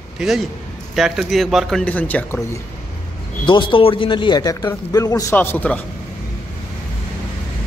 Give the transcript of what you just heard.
ठीक है जी। ट्रैक्टर की एक बार कंडीशन चेक करो जी दोस्तों, ओरिजिनली है ट्रैक्टर, बिल्कुल साफ सुथरा।